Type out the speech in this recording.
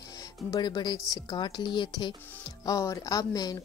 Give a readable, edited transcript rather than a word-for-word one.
बड़े बड़े से काट लिए थे और अब मैं।